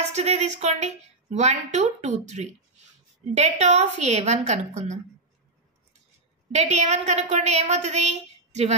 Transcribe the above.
ఫస్ట్దే తీసుకోండి, 1 2 2 3. Det of A1 కనుక్కుందాం. Det A1 కనుక్కోండి, ఏమవుతుంది? 3.